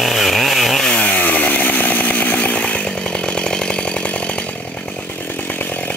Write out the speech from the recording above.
(no speech)